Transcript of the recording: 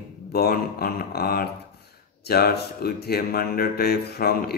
Born on earth, charged with a mandate from.